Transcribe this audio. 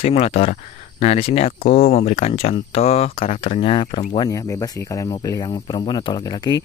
Simulator. Nah, di sini aku memberikan contoh karakternya perempuan ya, bebas sih kalian mau pilih yang perempuan atau laki-laki.